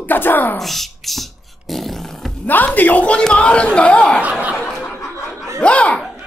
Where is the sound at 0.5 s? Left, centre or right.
Centre.